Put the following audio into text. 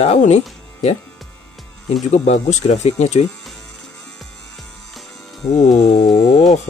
Jauh nih ya. Ini juga bagus grafiknya cuy.